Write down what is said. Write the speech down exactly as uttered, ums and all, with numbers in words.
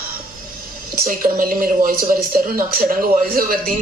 So ఇక్కడ మళ్ళీ మీరు వాయిస్ ఓవర్ ఇస్తారు. నాకు సడన్గా వాయిస్ ఓవర్ దీని.